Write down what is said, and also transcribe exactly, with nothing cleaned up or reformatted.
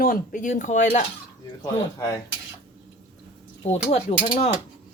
น่นไปยืนคอยละ ยืนคอยกับใคร ปู่ทวดอยู่ข้างนอก